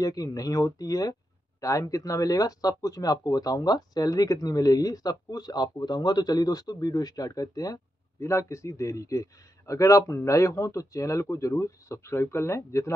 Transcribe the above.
है कि नहीं होती है, टाइम कितना मिलेगा, सब कुछ मैं आपको बताऊंगा, सैलरी कितनी मिलेगी, सब कुछ आपको बताऊंगा। तो चलिए दोस्तों वीडियो स्टार्ट करते हैं बिना किसी देरी के। अगर आप नए हों तो चैनल को ज़रूर सब्सक्राइब कर लें, जितना।